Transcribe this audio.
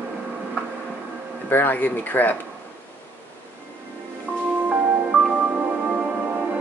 It better not give me crap.